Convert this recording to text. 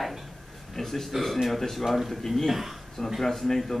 そしてですね、私はある時にそのクラスメイト。